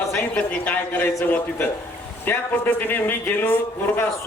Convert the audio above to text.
सांगितलं की काय करायचं व तिथं त्या पद्धतीने मी गेलो. पोरगा.